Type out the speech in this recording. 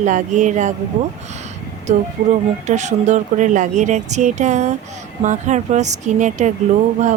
লাগিয়ে রাখবো। তো পুরো মুখটা সুন্দর করে লাগিয়ে রাখছি। এটা মাখার পর স্কিনে একটা গ্লো ভাব।